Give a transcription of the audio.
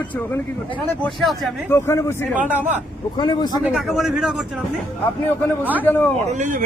ওখানে কি করছেন? এখানে বসে আছি আমি। তো ওখানে বসে কেন? মালটা আমার। ওখানে বসে আপনি কাকে বলে ভিডিও করছেন আপনি? আপনি ওখানে বসে কেন?